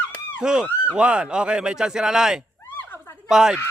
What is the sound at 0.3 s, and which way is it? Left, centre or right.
Speech, centre.